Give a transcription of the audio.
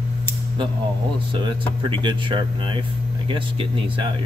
The awl, so it's a pretty good sharp knife. I guess getting these out,